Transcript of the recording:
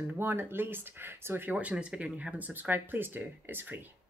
One at least. So if you're watching this video and you haven't subscribed, please do. It's free.